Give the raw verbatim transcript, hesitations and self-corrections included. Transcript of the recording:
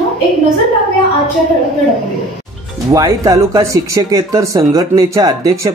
एक नजर टाकूया आजच्या ठळक घडामोडीवर. वाई तालुका शिक्षकेतर संघटनेच्या अध्यक्ष.